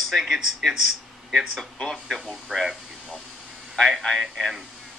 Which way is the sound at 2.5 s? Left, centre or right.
Centre.